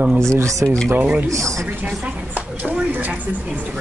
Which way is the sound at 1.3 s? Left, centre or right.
Right.